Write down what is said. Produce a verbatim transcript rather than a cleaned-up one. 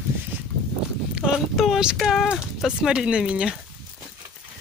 Антошка, посмотри на меня.